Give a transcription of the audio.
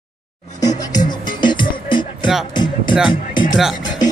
Tra, tra, tra.